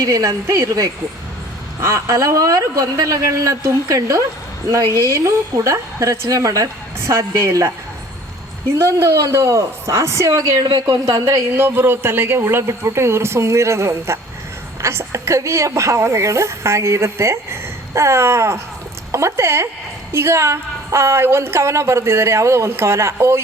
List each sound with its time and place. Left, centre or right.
0.0 s a woman's voice: right
8.8 s a woman's voice: right
11.5 s a woman's voice: right